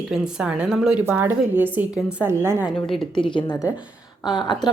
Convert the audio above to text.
സീക്വൻസാണ്. നമ്മൾ ഒരുപാട് വലിയ സീക്വൻസ് അല്ല ഞാനിവിടെ എടുത്തിരിക്കുന്നത്. അത്ര.